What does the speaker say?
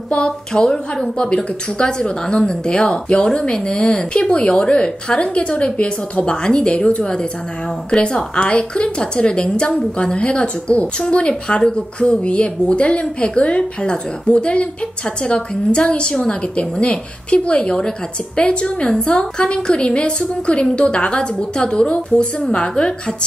법, 겨울 활용법 이렇게 두 가지로 나눴는데요. 여름에는 피부 열을 다른 계절에 비해서 더 많이 내려줘야 되잖아요. 그래서 아예 크림 자체를 냉장 보관을 해가지고 충분히 바르고 그 위에 모델링 팩을 발라줘요. 모델링 팩 자체가 굉장히 시원하기 때문에 피부의 열을 같이 빼주면서 카밍 크림에 수분크림도 나가지 못하도록 보습막을 같이